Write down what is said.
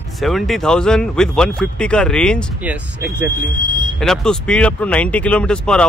70,000 with 150 का range. Yes, exactly. And up to speed up to 90 kilometers per.